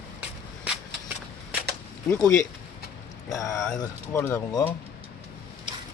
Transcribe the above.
물고기. 야, 이거 통발로 잡은 거.